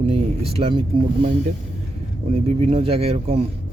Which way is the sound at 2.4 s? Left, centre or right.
Right.